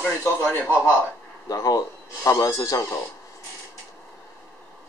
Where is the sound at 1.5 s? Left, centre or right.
Left.